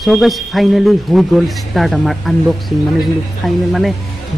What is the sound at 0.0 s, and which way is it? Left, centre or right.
Speech, centre.